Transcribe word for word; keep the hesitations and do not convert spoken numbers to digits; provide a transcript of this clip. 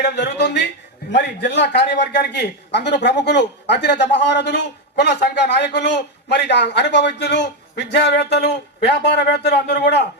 జరుగుతుంది. మరి జిల్లా కార్యవర్గానికి అందరూ ప్రముఖులు, అతిరథ మహారథులు, కుల సంఘ నాయకులు, మరి అనుభవజ్ఞులు, విద్యావేత్తలు, వ్యాపారవేత్తలు అందరూ కూడా.